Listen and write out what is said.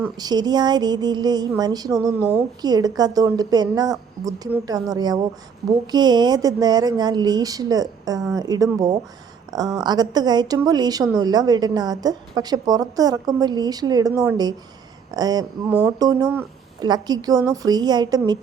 ശരിയായ രീതിയിൽ ഈ മനുഷ്യനൊന്നും നോക്കിയെടുക്കാത്തതുകൊണ്ട് ഇപ്പം എന്നാ ബുദ്ധിമുട്ടാണെന്നറിയാവോ? ബൂക്കിയെ ഏത് നേരം ഞാൻ ലീഷിൽ ഇടുമ്പോൾ, അകത്ത് കയറ്റുമ്പോൾ ലീഷൊന്നുമില്ല വീടിനകത്ത്, പക്ഷെ പുറത്ത് ഇറക്കുമ്പോൾ ലീഷിൽ ഇടുന്നതുകൊണ്ടേ മോട്ടൂനും ലക്കിക്കും ഒന്നും ഫ്രീ ആയിട്ട്.